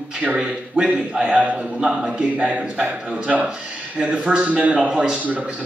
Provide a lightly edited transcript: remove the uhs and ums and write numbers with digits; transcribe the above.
carry it with me. I have, well, not in my gig bag, but it's back at the hotel. And the First Amendment, I'll probably screw it up because I'm